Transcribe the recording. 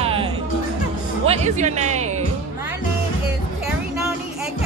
What is your name? My name is Terry Noni, aka.